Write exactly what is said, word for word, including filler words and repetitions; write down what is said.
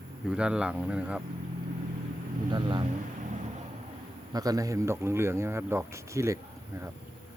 อยู่ด้านหลังนะครับ อยู่ด้านหลัง แล้วก็ได้เห็นดอกเหลืองๆนะครับ ดอกขี้เหล็กนะครับ